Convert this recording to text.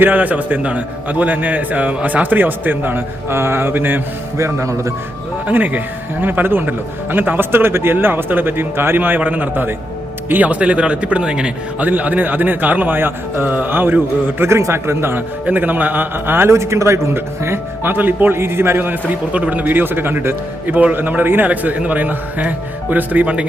ബഹിരാകാശ അവസ്ഥ എന്താണ്, അതുപോലെ തന്നെ ശാസ്ത്രീയ അവസ്ഥ എന്താണ്, പിന്നെ വേറെന്താണുള്ളത്, അങ്ങനെയൊക്കെ അങ്ങനെ പലതും ഉണ്ടല്ലോ. അങ്ങനത്തെ അവസ്ഥകളെ പറ്റി, എല്ലാ അവസ്ഥകളെ പറ്റിയും കാര്യമായ പഠനം നടത്താതെ ഈ അവസ്ഥയിലേക്ക് ഒരാൾ എത്തിപ്പെടുന്നത് എങ്ങനെ, അതിന് കാരണമായ ആ ഒരു ട്രിഗറിങ് ഫാക്ടർ എന്താണ് എന്നൊക്കെ നമ്മൾ ആലോചിക്കേണ്ടതായിട്ടുണ്ട്. മാത്രമല്ല ഇപ്പോൾ ഈ ജിജി മാരിയോ എന്ന് പറഞ്ഞ സ്ത്രീ പുറത്തോട്ട് വിടുന്ന വീഡിയോസൊക്കെ കണ്ടിട്ട് ഇപ്പോൾ നമ്മുടെ റീന അലക്സ് എന്ന് പറയുന്ന ഒരു സ്ത്രീ പണ്ട്.